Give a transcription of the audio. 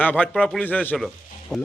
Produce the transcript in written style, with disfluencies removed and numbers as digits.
হ্যাঁ, ভাটপাড়া পুলিশ এসেছিলো।